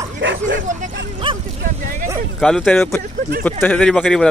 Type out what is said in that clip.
कालू तेरे कुत्ते से तेरी बकरी।